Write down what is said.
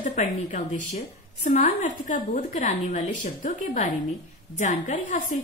पढ़ने का उद्देश्य समान अर्थ का बोध कराने वाले शब्दों के बारे में जानकारी हासिल।